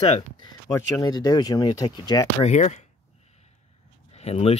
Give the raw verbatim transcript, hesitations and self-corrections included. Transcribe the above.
So what you'll need to do is you'll need to take your jack right here and loosen.